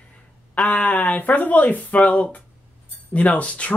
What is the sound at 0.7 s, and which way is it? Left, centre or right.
Speech, left.